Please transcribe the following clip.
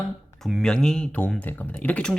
분명히 도움될 겁니다. 이렇게 충전.